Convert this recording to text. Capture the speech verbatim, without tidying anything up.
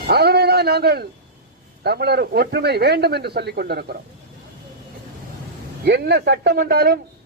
ஆகவேதான் நாங்கள் தமிழர் ஒற்றுமை வேண்டும் என்று சொல்லிக் கொண்டிருக்கிறோம். என்ன சட்டம் வந்தாலும்.